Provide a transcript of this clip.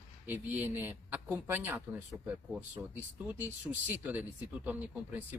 E viene accompagnato nel suo percorso di studi. Sul sito dell'Istituto Omnicomprensivo.